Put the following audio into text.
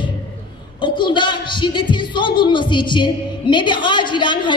Okulda şiddetin son bulması için MEB'i acilen